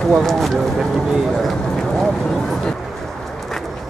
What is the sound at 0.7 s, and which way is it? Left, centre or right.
Speech, centre.